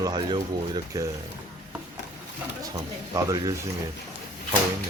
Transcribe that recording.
하려고 이렇게 참 다들 열심히 하고 있네요.